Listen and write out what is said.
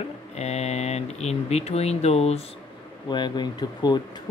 And in between those we are going to put